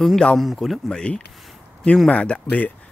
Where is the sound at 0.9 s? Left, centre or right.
Centre.